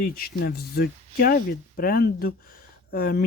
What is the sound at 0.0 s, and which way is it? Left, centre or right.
Speech, left.